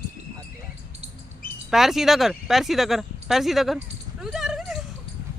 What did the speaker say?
पैर सीधा कर, पैर सीधा कर, पैर सीधा कर। रुक जा, रुक जा।